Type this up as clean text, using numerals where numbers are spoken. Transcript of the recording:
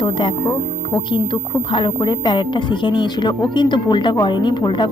তো দেখো, ও কিন্তু খুব ভালো করে প্যারেডটা শিখে নিয়েছিল। ও কিন্তু ভুলটা করেনি, ভুলটা।